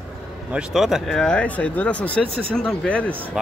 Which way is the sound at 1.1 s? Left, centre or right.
Centre.